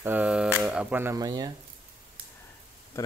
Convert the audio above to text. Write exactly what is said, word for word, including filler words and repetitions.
eh, apa namanya?